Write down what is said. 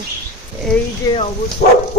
এই যে অবস্থা।